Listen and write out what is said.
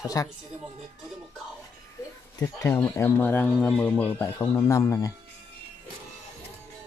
Xuất sắc. Tiếp theo một em đang MM7055 này.